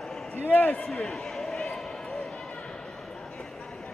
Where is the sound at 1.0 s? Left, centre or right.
Centre.